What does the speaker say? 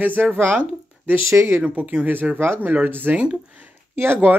Reservado, deixei ele um pouquinho reservado, melhor dizendo, e agora